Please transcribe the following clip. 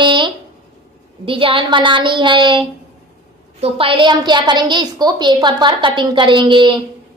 Design बनानी है तो पहले हम क्या करेंगे, इसको पेपर पर कटिंग करेंगे।